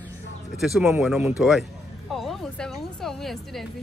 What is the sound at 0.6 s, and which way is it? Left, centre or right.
Speech, centre.